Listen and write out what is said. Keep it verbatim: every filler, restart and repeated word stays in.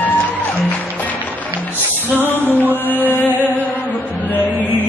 Somewhere a place.